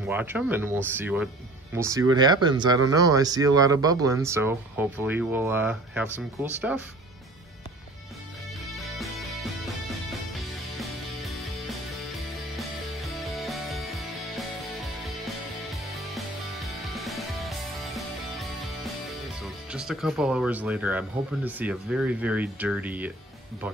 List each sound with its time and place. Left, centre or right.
0.0 s speech: centre
8.7 s music: centre